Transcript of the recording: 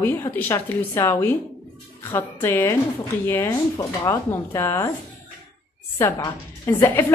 حط إشارة اليساوي، خطين أفقيين فوق بعض. ممتاز. 7. نزقف.